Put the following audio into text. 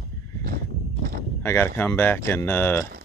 I got to come back and